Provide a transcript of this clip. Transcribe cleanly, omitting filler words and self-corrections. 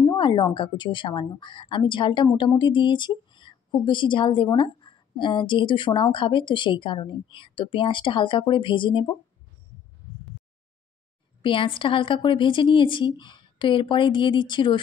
আর লঙ্কা কুচিও সামান্য। আমি ঝালটা মোটামুটি দিয়েছি, খুব বেশি ঝাল দেবো না, যেহেতু সোনাও খাবে তো সেই কারণেই। তো পেঁয়াজটা হালকা করে ভেজে নেব। পেঁয়াজটা হালকা করে ভেজে নিয়েছি। তো এরপরে দিয়ে দিচ্ছি।